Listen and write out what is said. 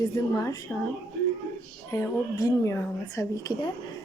Var şu an. O bilmiyor ama tabii ki de.